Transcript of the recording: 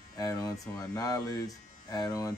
Add on to my knowledge, add on.